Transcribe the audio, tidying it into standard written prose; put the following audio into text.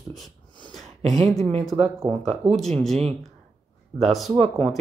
Rendimento da conta. O din-din da sua conta.